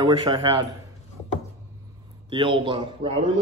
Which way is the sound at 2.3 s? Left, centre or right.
Centre.